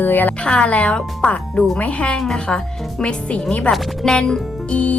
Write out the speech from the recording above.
ยอะไรทาแล้วปากดูไม่แห้งนะคะ เม็ดสีนี่แบบแน่นเอี